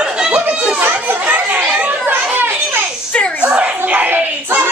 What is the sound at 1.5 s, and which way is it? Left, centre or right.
Chatter, right.